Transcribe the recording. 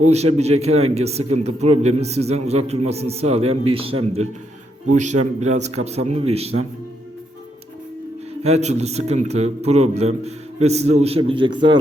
Oluşabilecek herhangi sıkıntı, problemin sizden uzak durmasını sağlayan bir işlemdir. Bu işlem biraz kapsamlı bir işlem. Her türlü sıkıntı, problem ve size oluşabilecek zarar.